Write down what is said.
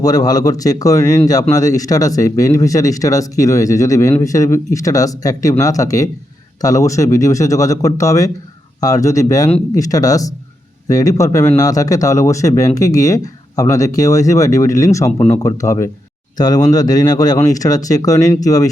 পরে ভালো করে চেক করে নিন যে আপনাদের স্ট্যাটাসে বেনিফিশিয়ারি স্ট্যাটাস কী রয়েছে। যদি beneficiary status active না থাকে, তাহলে অবশ্যই বিডিও অফিসে যোগাযোগ করতে হবে। আর যদি bank status ready for payment না থাকে, তাহলে অবশ্যই ব্যাংকে গিয়ে আপনাদের কেওয়াইসি বা ডিবিটি লিঙ্ক সম্পূর্ণ করতে হবে। তাহলে বন্ধুরা, দেরি না করে এখন স্ট্যাটাস চেক করে নিন কীভাবে।